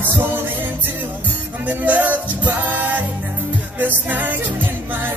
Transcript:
Soul into. I'm in love with your body now. Last night you in my